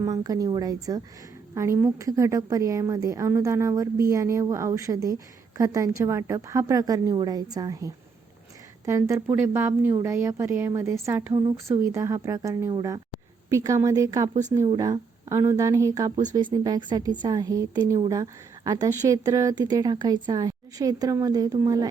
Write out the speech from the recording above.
क्रमांक निवडायचं आणि मुख्य घटक पर्यायामध्ये अनुदानावर बियाणे व औषधे खतांचे वाटप हा प्रकार निवडायचा आहे. त्यानंतर पुढे बाब निवडा या पर्यायामध्ये साठवणूक सुविधा हा प्रकार निवडा. पिकामध्ये कापूस निवडा. अनुदान हे कापूस वेचणी बॅगसाठीचं आहे, ते निवडा. आता क्षेत्र तिथे टाकायचं आहे. क्षेत्रामध्ये तुम्हाला.